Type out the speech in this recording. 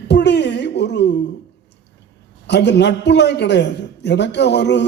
இப்படி ஒரு அந்த நட்புலாம் கிடையாது. எனக்கு அவர்.